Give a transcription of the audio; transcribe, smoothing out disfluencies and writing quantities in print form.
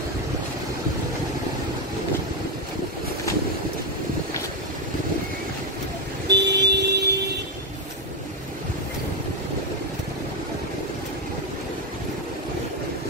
(no speech)